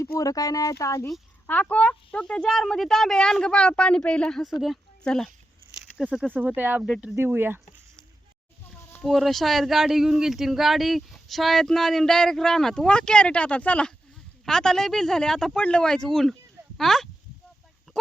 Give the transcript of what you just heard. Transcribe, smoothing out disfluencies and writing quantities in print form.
पोरं काय नाही आता आली. आको तो त्या जार मध्ये तांबे आण ग बाळा, पाणी प्यायला. असू द्या, चला कसं कसं होतंय अपडेट देऊया. पोरं शाळेत गाडी घेऊन गेलती, गाडी शाळेत ना आली, डायरेक्ट रानात. वा कॅरेट आता चला, आता लय बिल झाले, आता पडलं व्हायचं ऊन. हा.